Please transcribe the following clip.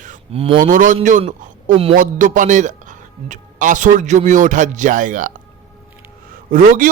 মনোরঞ্জন ও মদ্যপানের আসর জমিয়ে ওঠার জায়গা। রোগী।